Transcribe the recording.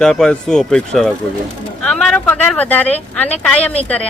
સરકાર પાસે શું અપેક્ષા રાખો છો? અમારો પગાર વધારે અને કાયમી કરે.